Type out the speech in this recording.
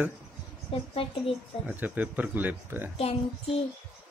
Paper clip. अच्छा, paper clip है। कैंची।